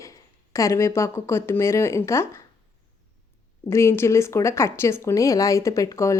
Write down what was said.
కరివేపాకు, కొత్తిమీర, ఇంకా గ్రీన్ చిల్లీస్ కూడా కట్ చేసుకుని ఎలా అయితే పెట్టుకోవాలి.